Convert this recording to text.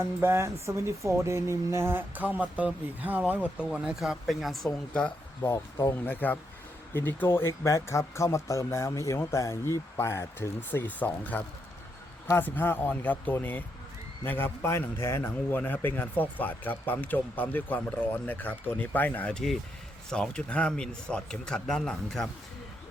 แบรนด์74 Denim นะฮะ เข้ามาเติมอีก 500 กว่าตัวนะครับ เป็นงานทรงกระบอกตรงนะครับ Indigo X Back ครับ เข้ามาเติมแล้วมีเอวตั้งแต่ 28 ถึง 42 ครับ ผ้า 15 ออนครับตัวนี้ นะครับ ป้ายหนังแท้หนังวัวนะครับ เป็นงานฟอกฝาดครับ ปั๊มจมปั๊มด้วยความร้อนนะครับ ตัวนี้ป้ายหนาที่ 2.5 มิลสอดเข็มขัดด้านหลังครับ